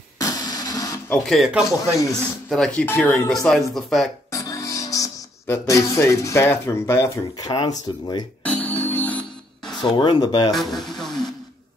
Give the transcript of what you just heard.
Okay, a couple things that I keep hearing besides the fact that they say bathroom, bathroom constantly. So we're in the bathroom.